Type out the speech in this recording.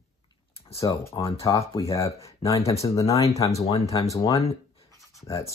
So on top we have 9 times 10 to the 9 times 1 times 1. That's